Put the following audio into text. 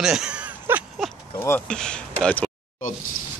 Come on. I told.